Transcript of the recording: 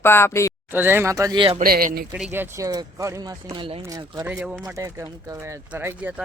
આપણી તો જય માતાજી, આપણે નીકળી ગયા છીએ કળી માસીને લઈને ઘરે જવા માટે, કેમ કે હવે તરાઈ ગયા હતા.